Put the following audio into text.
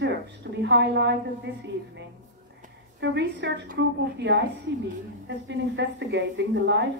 Deserves to be highlighted this evening. The research group of the ICB has been investigating the life